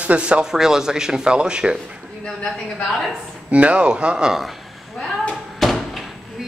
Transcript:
The Self-Realization Fellowship? You know nothing about us? No, uh-uh. Well, we